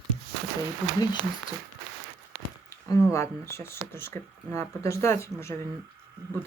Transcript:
Цієї публічності. Ну ладно, зараз ще трошки треба подождати, може, він буде.